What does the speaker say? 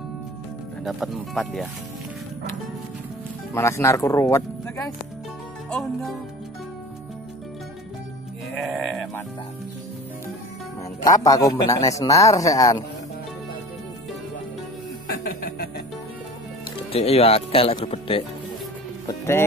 Udah dapat 4 ya. Malah senarku ruwet. Nah guys. Oh no. Yeah, mantap. Mantap aku benakne senar sean. Bedhek ya akeh lek grup bedhek. Bedhek.